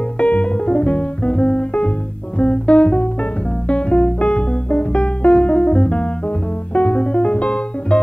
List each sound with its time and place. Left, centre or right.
0.2 s music: left